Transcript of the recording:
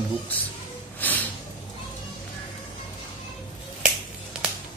Books.